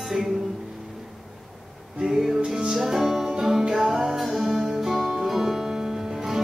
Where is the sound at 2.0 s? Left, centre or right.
Centre.